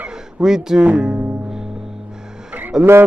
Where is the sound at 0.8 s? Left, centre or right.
Right.